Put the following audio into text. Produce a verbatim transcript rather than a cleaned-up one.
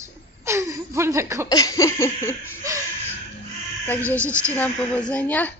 Wolnego. Także życzcie nam powodzenia.